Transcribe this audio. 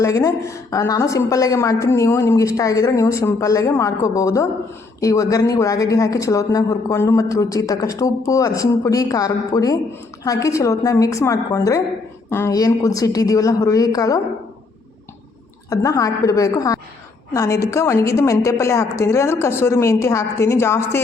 ಸಿಂಪಲ್ಲಾಗಿನೇ ನಾನು ಸಿಂಪಲ್ಲಾಗೆ ಮಾಡ್ತೀನಿ. ನೀವು ನಿಮ್ಗೆ ಇಷ್ಟ ಆಗಿದ್ರೆ ನೀವು ಸಿಂಪಲ್ಲಾಗೆ ಮಾಡ್ಕೋಬೋದು. ಈ ಒಗ್ಗರಣೆಗೆ ಉಳ್ಳಾಗಡ್ಡಿ ಹಾಕಿ ಚಲೋತ್ನಾಗ ಹುರ್ಕೊಂಡು ಮತ್ತು ರುಚಿಗೆ ತಕ್ಕಷ್ಟು ಉಪ್ಪು, ಅರ್ಶಿನ ಪುಡಿ, ಖಾರದ ಪುಡಿ ಹಾಕಿ ಚಲೋತ್ನಾಗ ಮಿಕ್ಸ್ ಮಾಡ್ಕೊಂಡ್ರೆ ಏನು ಕುದಿಸಿಟ್ಟಿದ್ದೀವಲ್ಲ ಹುರುಳಿಕಾಳು ಅದನ್ನ ಹಾಕಿಬಿಡ್ಬೇಕು. ನಾನು ಇದಕ್ಕೆ ಒಣಗಿದ ಮೆಂತ್ಯ ಪಲ್ಯ ಹಾಕ್ತೀನಿ ರೀ, ಅಂದ್ರೆ ಕಸೂರಿ ಮೆಂತಿ ಹಾಕ್ತೀನಿ ಜಾಸ್ತಿ.